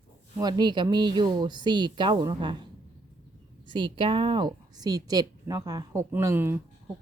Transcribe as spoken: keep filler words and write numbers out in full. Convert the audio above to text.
งวดนี้ก็มีอยู่สี่เก้าเนาะค่ะ สี่เก้าสี่เจ็ดเนาะค่ะหกหนึ่งหก